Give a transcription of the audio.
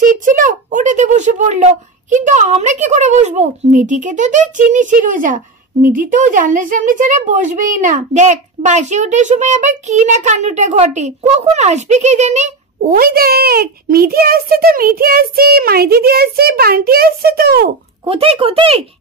Seat ছিল, ওটাতে বসে পড়লো। কিন্তু আমরা কি করে বসবো? মিঠিকে তো তুই চিনিসই রোজা, মিঠি তো জানলার সামনে ছাড়া বসবেই না। দেখ বাসে ওঠার সময় আবার কি না কাণ্ডটা ঘটে, কখন আসবে কে জানে। ওই দেখ মিঠি আসছে তো, মিঠি আসছে, মাই দিদি আসছে, বান্টি আসছে তো। কোথায় কোথায়?